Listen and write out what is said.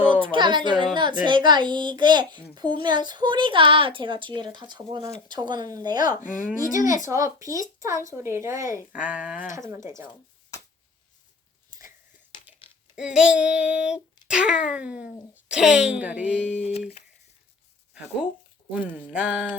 어떻게 알았냐면요. 네. 제가 이게 보면 소리가 제가 뒤에를 다 적어놨는데요. 이 중에서 비슷한 소리를 찾으면 되죠. 링탕 갱. 갱가리 하고 운나.